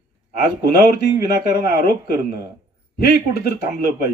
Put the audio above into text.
आज कोणावरती विनाकारण आरोप करणं हे कुठेतरी थांबलं पाहिजे.